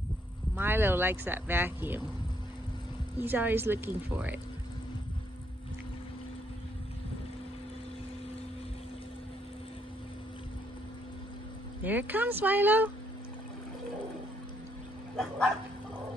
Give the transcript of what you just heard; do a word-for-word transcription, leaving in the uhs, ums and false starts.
Milo likes that vacuum. He's always looking for it. There it comes, Milo.